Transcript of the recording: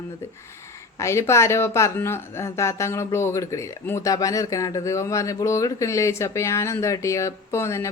വന്നത്. അതിലിപ്പോൾ ആരോ പറഞ്ഞു, താത്തങ്ങൾ ബ്ലോഗ് എടുക്കണില്ല, മൂത്താപ്പാന്റെ ചെറുക്കനാട്ടത്. അവൻ പറഞ്ഞു ബ്ലോഗ് എടുക്കണില്ല ചോദിച്ചു. അപ്പോൾ ഞാൻ എന്താ കാട്ടി, എപ്പോൾ തന്നെ.